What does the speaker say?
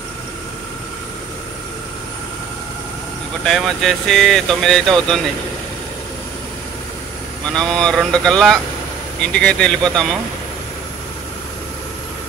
ఇప్పుడు టైం వచ్చేసి 9 అయితే అవుతుంది. మనము 2 కల్లా ఇంటికైతే వెళ్ళిపోతాము.